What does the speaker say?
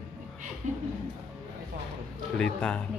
Blitar.